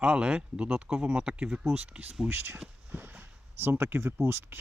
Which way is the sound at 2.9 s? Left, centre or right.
Right.